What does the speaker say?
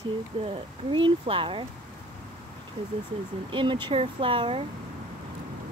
To the green flower, because this is an immature flower.